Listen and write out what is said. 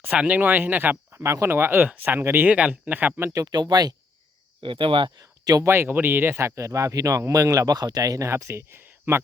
สั้นจักหน่อยนะครับ บางคนก็ว่าเออสั้นก็ดีคือกันนะครับ มันจบจบไว แต่ว่าจบไวก็บ่ดีเด้ถ้าเกิดว่าพี่น้องเบิ่งแล้วบ่เข้าใจนะครับสิมัก